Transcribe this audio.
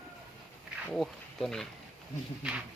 โอ้ ตัวนี้